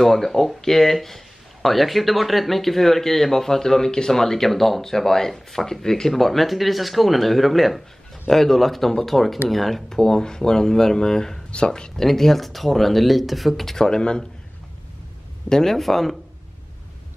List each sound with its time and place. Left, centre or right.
0.0 s speech: centre; by 11.9 s left
12.0 s speech: centre
13.7 s speech: centre
15.5 s speech: centre